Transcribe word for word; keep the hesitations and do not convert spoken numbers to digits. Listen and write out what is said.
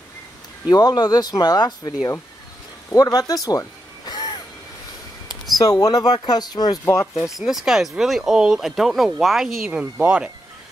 You all know this from my last video. But what about this one? So one of our customers bought this, and this guy is really old. I don't know why he even bought it.